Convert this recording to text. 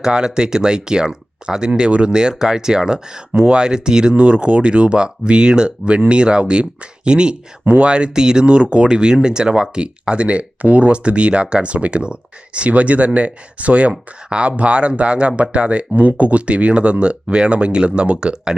കാലത്തേക്ക് നയിക്കുകയാണ്. അതിന്റെ ഒരു നേർക്കാഴ്ചയാണ് 3200 കോടി രൂപ വീണ് വെണ്ണീറാവുകയും ഇനി 3200 കോടി വീണ്ടും ചെലവാക്കി അതിനെ പൂർവ്വസ്ഥിതിയിലാക്കാൻ ശ്രമിക്കുന്നത്. ശിവജി തന്നെ സ്വയം ആ ഭാരം താങ്ങാൻ പറ്റാതെ മൂക്കുകുത്തി വീണതെന്ന് വേണമെങ്കിലും നമുക്ക്.